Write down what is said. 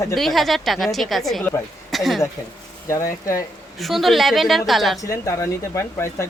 2000 টাকা, ঠিক আছে। প্রাইস। এই যে দেখেন, যারা একটা সুন্দর lavender colour। চাচ্ছিলেন তারা নিতে পারেন। প্রাইস থাকবে।